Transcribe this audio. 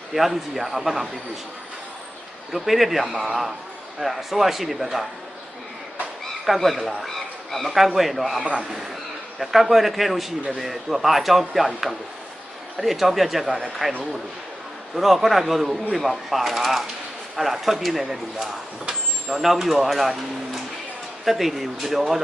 တရားသူကြီးကအာမခံပေးခွင့်ရှိတယ်။ဒီလိုပေးတဲ့တရားမှာအဲအစိုးရရှေ့နေဘက်ကကန့်ကွက်သလားမကန့်ကွက်ရင်တော့အာမခံပေးတယ်။ကန့်ကွက်တဲ့ခဲလို့ရှိရင်လည်းပဲသူကဘာအကြောင်းပြပြီးကန့်ကွက်အဲ့ဒီအကြောင်းပြချက်ကလည်းခိုင်လုံဖို့လိုဆိုတော့ခုနပြောသလိုဥပဒေမှာပါတာအဲ့ဒါထွက်ပြေးနိုင်တဲ့လူလားတော့နောက်ပြီးတော့ဟာလာဒီသက်သေတွေကိုမလျော်ဩဇာ။